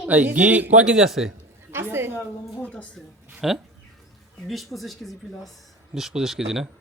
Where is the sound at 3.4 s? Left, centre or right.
Centre.